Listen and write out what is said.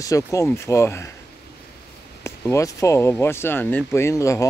Som kom fra Vassfaret Vassenden inn på Indre.